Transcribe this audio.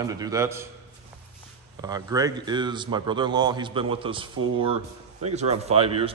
To do that. Greg is my brother-in-law. He's been with us for, I think it's around 5 years.